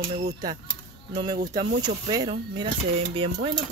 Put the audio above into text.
Me gusta mucho, pero mira, se ven bien buenas.